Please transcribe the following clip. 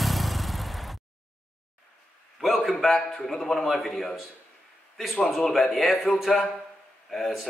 Welcome back to another one of my videos. This one's all about the air filter. So